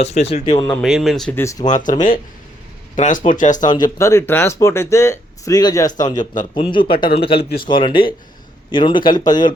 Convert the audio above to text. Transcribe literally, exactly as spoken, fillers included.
Bus facility ఉన్న main main సిటీస్కి మాత్రమే transport చేస్తామని చెప్తున్నారు. ఈ ట్రాన్స్పోర్ట్ అయితే ఫ్రీగా చేస్తామని చెప్తున్నారు. పుంజు పెట్ట రెండు కలిపి తీసుకోవాలండి. ఈ రెండు కలిపి పదివేలు.